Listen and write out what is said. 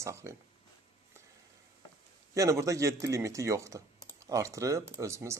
Saxlayın. Yəni burada 7 limiti yoxdur. Artırıb özümüz.